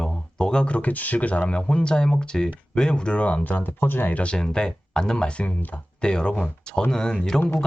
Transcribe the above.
너가 그렇게 주식을 잘하면 혼자 해먹지 왜 무료로 남들한테 퍼주냐 이러시는데 맞는 말씀입니다. 근데 여러분, 저는 이런 구간